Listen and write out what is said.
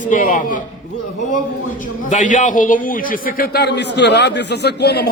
Ради. Головуючим. Да я головуючий, секретар міської ради за законом.